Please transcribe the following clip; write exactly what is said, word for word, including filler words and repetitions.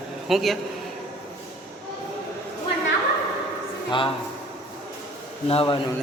શું કે? હા, નાવાનું.